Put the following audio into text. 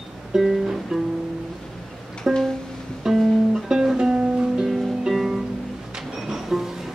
(no speech)